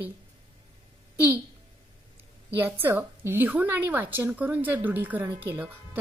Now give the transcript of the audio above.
E याचं लिहून आणि वाचन करून जर दृढीकरण केलं तर.